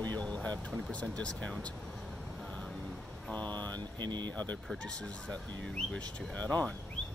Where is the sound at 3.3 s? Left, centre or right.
Left.